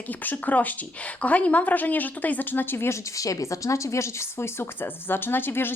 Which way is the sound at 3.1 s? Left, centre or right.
Left.